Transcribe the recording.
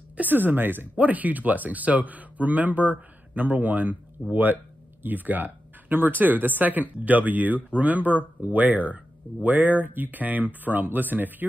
This is amazing. What a huge blessing. So remember, number one, what you've got. Number two, the second W, remember where you came from. Listen, if